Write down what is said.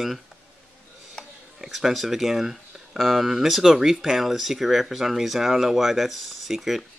Expensive again. Mystical Reef Panel is secret rare for some reason. I don't know why that's secret.